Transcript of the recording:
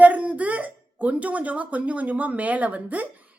இருந்து கொஞ்சம் கொஞ்சமா கொஞ்சம் கொஞ்சமா மேல வந்து.